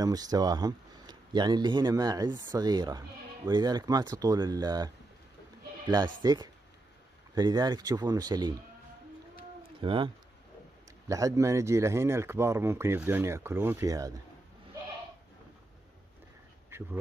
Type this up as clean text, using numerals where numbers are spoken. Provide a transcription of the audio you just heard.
مستواهم، يعني اللي هنا ماعز صغيرة ولذلك ما تطول البلاستيك، فلذلك تشوفونه سليم. تمام، لحد ما نجي لهنا الكبار ممكن يبدون يأكلون في هذا. شوفوا.